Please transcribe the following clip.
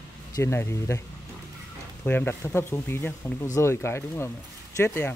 Trên này thì đây. Thôi em đặt thấp thấp xuống tí nhé, không nó rơi cái đúng là chết em.